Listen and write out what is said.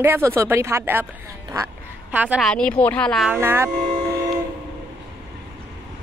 เทพสวนปฏิพัฒน์นะครับ ผ่านสถานีโพธารามนะครับ